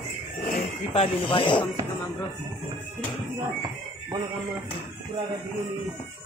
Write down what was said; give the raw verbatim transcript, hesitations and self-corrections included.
कृपा दिनुभयो, कमसेकम हाम्रो मनोकामना पुरा गरिदिनु नि।